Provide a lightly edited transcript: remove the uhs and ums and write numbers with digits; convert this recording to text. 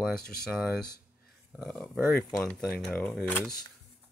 Blaster size. Very fun thing though is